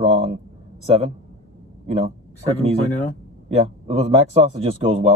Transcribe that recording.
Strong 7, you know, quick and easy. 7.0. Yeah, with mac sauce, it just goes well.